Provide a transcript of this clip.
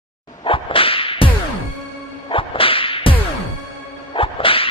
(no speech)